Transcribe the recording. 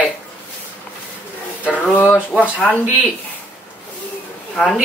Terus, wah, Sandi. Sandi.